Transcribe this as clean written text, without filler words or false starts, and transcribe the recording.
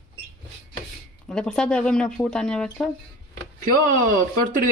Dhe për sa do e vëmë në furrë tani me këtë? Kjo për 30.